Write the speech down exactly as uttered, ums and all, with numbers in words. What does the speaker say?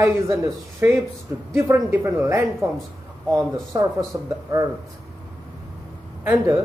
And shapes to different different landforms on the surface of the earth. And uh,